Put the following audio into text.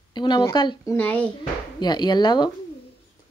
Es una vocal. Una E. Ya, ¿y al lado?